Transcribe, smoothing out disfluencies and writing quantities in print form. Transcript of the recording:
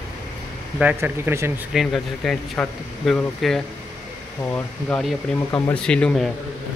Back side की condition screen कर सकते हैं, छत बिल्कुल ओके है और गाड़ी अपनी मुकम्मल सीलों में है।